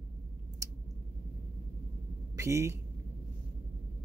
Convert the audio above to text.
P.